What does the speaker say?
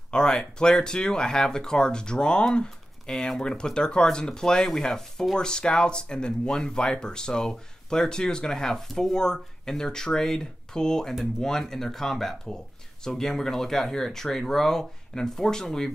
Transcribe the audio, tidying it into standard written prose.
All right, player 2, I have the cards drawn, and we're going to put their cards into play. We have 4 scouts and then 1 Viper. So player 2 is going to have 4 in their trade pool and then 1 in their combat pool. So again, we're going to look out here at trade row, and unfortunately,